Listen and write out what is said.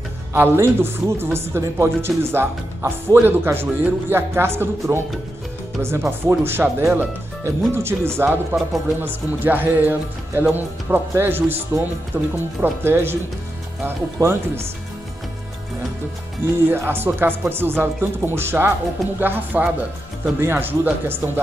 Além do fruto, você também pode utilizar a folha do cajueiro e a casca do tronco. Por exemplo, a folha, o chá dela, é muito utilizado para problemas como diarreia, ela protege o estômago, também como protege o pâncreas. Certo? E a sua casca pode ser usada tanto como chá ou como garrafada. Também ajuda a questão da